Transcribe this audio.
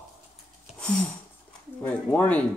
Wait, warning.